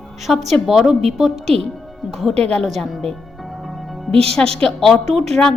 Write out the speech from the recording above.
সবচেয়ে বড় বিপদটি ঘটে গেল জানবে। বিশ্বাসকে অটুট।